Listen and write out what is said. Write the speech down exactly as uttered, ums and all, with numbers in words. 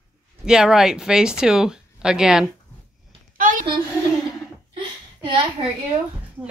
Yeah, right. Phase two again. Oh, yeah. Did that hurt you?